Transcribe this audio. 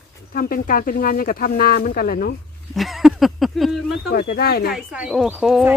ทำเป็นการเป็นงานยังกับทำนาเหมือนกันแหละเนาะ คือมันต้อง กว่าจะได้นะ ใจใส่ โอ้โห